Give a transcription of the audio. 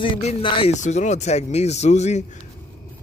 Be nice, Susie. Don't attack me, Susie.